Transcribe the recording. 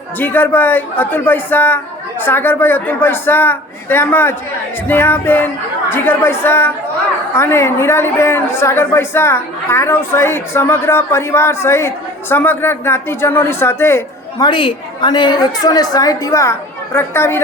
જીગરભાઈ અતુલભાઈ શાહ, સાગરભાઈ અતુલભાઈ શાહ તેમજ સ્નેહાબેન જીગરભાઈ શાહ અને નિરાલીબેન સાગરભાઈ શાહ, આરવ સહિત સમગ્ર પરિવાર સહિત સમગ્ર જ્ઞાતિજનોની સાથે મળી અને 160 દીવા પ્રગટાવી.